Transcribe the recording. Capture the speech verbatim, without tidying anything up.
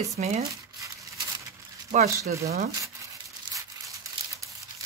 Kesmeye başladım.